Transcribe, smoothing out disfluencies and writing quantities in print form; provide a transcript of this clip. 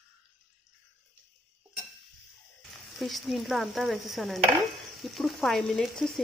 Fish దీంట్లో అంతా వేసేసానండి. ఇప్పుడు 5 మినిట్స్.